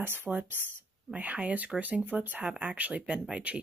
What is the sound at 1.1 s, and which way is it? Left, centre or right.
Speech, right.